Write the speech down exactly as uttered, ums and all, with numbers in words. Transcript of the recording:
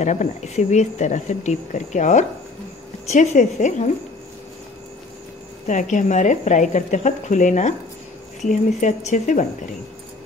तरह बना, इसे भी इस तरह से डीप करके और अच्छे से इसे हम, ताकि हमारे फ्राई करते वक्त खुले ना, इसलिए हम इसे अच्छे से बंद करेंगे।